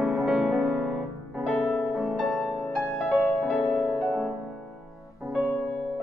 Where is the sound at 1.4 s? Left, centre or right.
Centre.